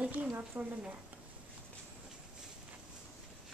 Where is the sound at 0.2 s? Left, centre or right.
Right.